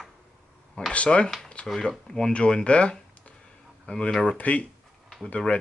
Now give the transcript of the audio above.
like so. So we've got one joined there, and we're going to repeat with the red.